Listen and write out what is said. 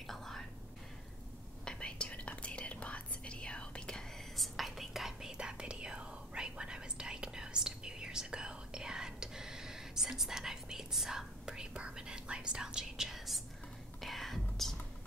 A lot. I might do an updated POTS video because I think I made that video right when I was diagnosed a few years ago, and since then I've made some pretty permanent lifestyle changes, and